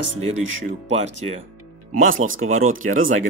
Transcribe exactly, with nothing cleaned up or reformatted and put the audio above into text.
Следующую партию. Масло в сковородке разогрето.